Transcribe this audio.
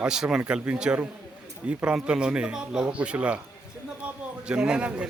ఆశ్రమాన్ని కల్పించారు. ఈ ప్రాంతంలోనే లవకుశుల జన్మం.